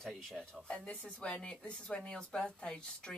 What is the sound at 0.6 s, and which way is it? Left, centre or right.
A woman's voice, centre.